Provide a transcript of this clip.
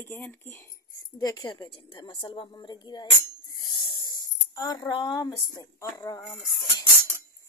गए कि देखे पे जिन मसलवा हमरे गिराए आराम से आराम से।